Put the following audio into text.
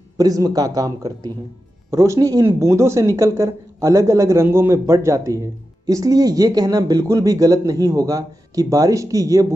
Prism का काम करती हैं। रोशनी इन बूंदों से निकलकर अलग अलग रंगों में बंट जाती है। इसलिए ये कहना बिल्कुल भी गलत नहीं होगा कि बारिश की ये।